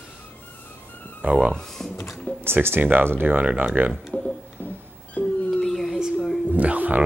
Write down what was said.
Oh well. 16,200, not good. You need to beat your high score. No, I don't.